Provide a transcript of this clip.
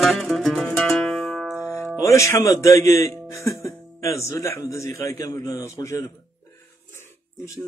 Ulac Ḥmed dagi. Azul a Ḥmed, aziqa kamel, sxul carfa.